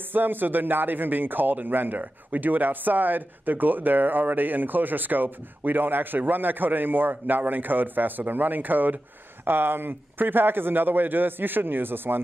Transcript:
Them so they're not even being called in render. We do it outside. They're already in closure scope. We don't actually run that code anymore. Not running code faster than running code. Prepack is another way to do this. You shouldn't use this one.